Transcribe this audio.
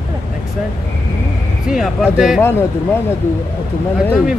Exacto. Sí, aparte. A tu hermano, a tu hermana, a tu hermana. A toda mi